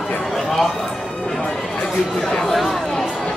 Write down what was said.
好。